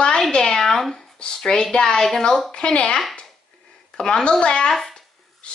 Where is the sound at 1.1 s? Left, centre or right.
Centre.